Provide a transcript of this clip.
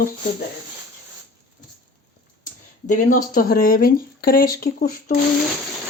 99. 90 гривень кришки коштують.